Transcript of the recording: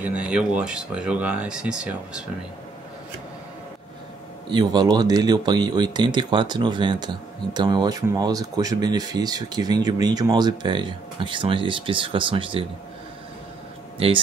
Né? Eu gosto, para jogar é essencial isso pra mim. E o valor dele eu paguei R$ 84,90. Então é um ótimo mouse custo-benefício que vem de brinde o mousepad. Aqui estão as especificações dele. E é isso.